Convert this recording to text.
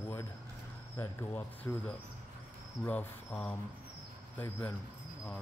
Wood that go up through the roof. They've been